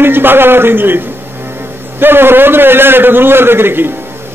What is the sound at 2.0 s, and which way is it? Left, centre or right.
A man's voice, right.